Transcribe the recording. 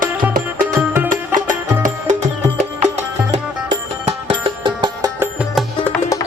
(no speech)